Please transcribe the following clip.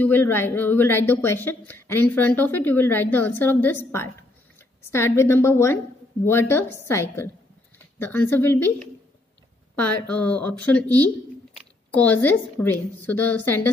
You will write the question, and in front of it you will write the answer of this part. Start with number 1, water cycle. The answer will be part option E, causes rain. So the sentence